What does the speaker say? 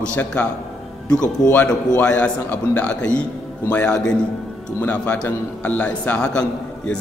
Shakka duka kowa da kowa ya san abin da aka yi kuma ya gani. To muna fatan Allah ya sa hakan ya.